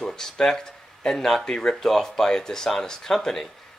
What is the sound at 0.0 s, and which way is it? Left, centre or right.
Speech, centre.